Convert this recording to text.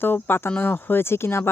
পাতানো হয়েছে কিনা বা।